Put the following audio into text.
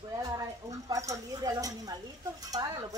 Voy a dar un paso libre a los animalitos para los voy